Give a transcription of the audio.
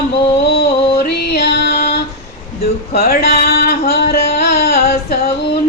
Morya, દુખડા Har.